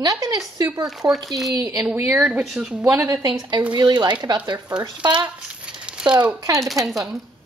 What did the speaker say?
Nothing is super quirky and weird, which is one of the things I really liked about their first box. So kind of depends on